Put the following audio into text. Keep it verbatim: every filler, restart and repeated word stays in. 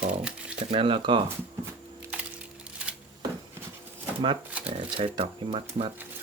ของจากนั้นเราก็ มัดใช้ตอกที่มัดมัด